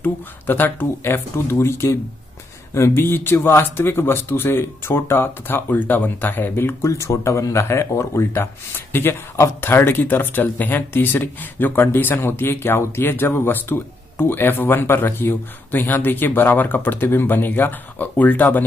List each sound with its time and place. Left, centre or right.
0.0 s speech: left
6.8 s speech: left
8.3 s speech: left